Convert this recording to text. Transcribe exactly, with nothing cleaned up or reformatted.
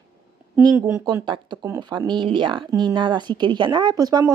ningún contacto como familia, ni nada así que digan, ah, pues vamos.